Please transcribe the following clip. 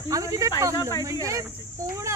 आम्ही तिथे थांबलो. म्हणजे पूर्ण.